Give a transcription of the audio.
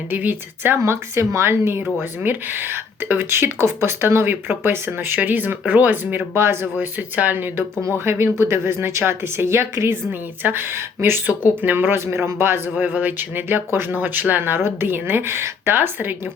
Дивіться, це максимальний розмір. Чітко в постанові прописано, що розмір базової соціальної допомоги, він буде визначатися як різниця між сукупним розміром базової величини для кожного члена родини та середньо.